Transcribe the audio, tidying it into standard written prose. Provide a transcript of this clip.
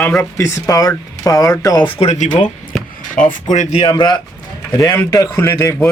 আমরা পিসি পাওয়ারটা অফ করে দিব। অফ করে দিয়ে আমরা র্যামটা খুলে দেখব।